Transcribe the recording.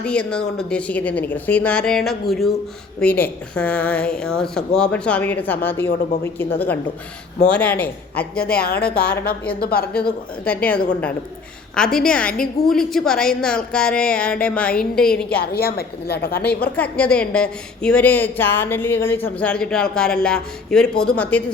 എന്നതുകൊണ്ട് ഉദ്ദേശിക്കുന്നതെന്ന് എനിക്ക് ശ്രീനാരായണ ഗുരുവിനെ ഗോപൻ സ്വാമിയുടെ സമാധിയോട് ഉപമിക്കുന്നത് കണ്ടു. മോനാണേ അജ്ഞതയാണ് കാരണം എന്ന് പറഞ്ഞത് തന്നെ അതുകൊണ്ടാണ്. അതിനെ അനുകൂലിച്ച് പറയുന്ന ആൾക്കാരുടെ മൈൻഡ് എനിക്ക് അറിയാൻ പറ്റുന്നില്ല കേട്ടോ. കാരണം ഇവർക്ക് അജ്ഞതയുണ്ട്, ഇവർ ചാനലുകളിൽ സംസാരിച്ചിട്ടുള്ള ആൾക്കാരല്ല, ഇവർ പൊതുമധ്യത്തിൽ.